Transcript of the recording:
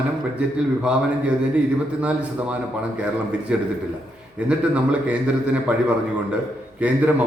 ബഡ്ജറ്റിൽ വിഭാവനം ചെയ്തതിന്റെ 24% പണം കേരളം പിരിച്ചെടുത്തിട്ടില്ല. എന്നിട്ട് നമ്മൾ കേന്ദ്രത്തിനെ പഴി പറഞ്ഞുകൊണ്ട് കേന്ദ്രം.